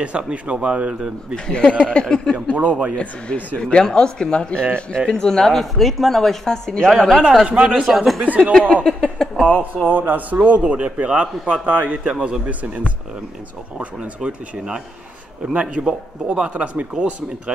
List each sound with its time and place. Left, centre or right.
0.0 s a man's voice: right
1.3 s speech: centre
2.5 s a man's voice: right
3.5 s speech: centre
7.4 s a man's voice: right
7.9 s speech: centre
8.2 s a man's voice: right
8.8 s a sound: centre
9.8 s a man's voice: right
15.6 s a man's voice: centre